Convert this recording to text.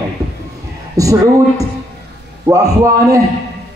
سعود وأخوانه.